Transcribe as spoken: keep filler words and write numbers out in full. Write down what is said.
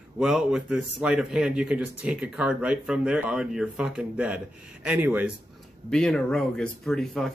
Well, with the sleight of hand, you can just take a card right from there and you're fucking dead. Anyways, being a rogue is pretty fucking